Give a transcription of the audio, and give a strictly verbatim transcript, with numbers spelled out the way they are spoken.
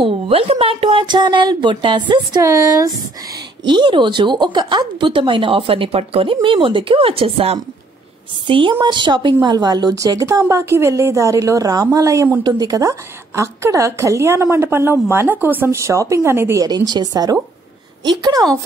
Welcome back to our channel Butta Sisters. ఈ రోజు ఒక అద్భుతమైన ఆఫర్ని పట్టుకొని మీ ముందుకి వచ్చేసాం. CMR shopping mall వాళ్ళు జగదాంబాకి వెళ్లే దారిలో రామాలయం ఉంటుంది కదా, అక్కడ కళ్యాణ మండపంలో మన కోసం షాపింగ్ అనేది అరేంజ్ చేశారు. ఇక్కడ ఆఫర్.